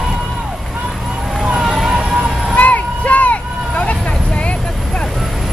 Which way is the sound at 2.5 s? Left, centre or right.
Left.